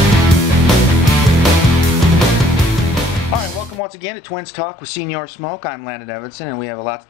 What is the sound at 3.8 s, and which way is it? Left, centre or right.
Speech, centre.